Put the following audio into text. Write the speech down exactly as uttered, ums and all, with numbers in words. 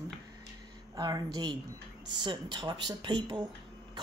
Are indeed certain types of people.